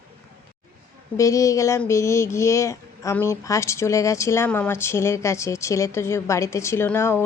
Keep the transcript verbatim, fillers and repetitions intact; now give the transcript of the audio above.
বেরিয়ে গেলাম, বেরিয়ে গিয়ে আমি ফার্স্ট চলে গেছিলাম আমার ছেলের কাছে। ছেলে তো যে বাড়িতে ছিল না, ও।